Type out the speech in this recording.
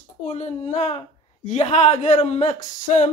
ጉስቁልና፣ የሀገር መክሰም።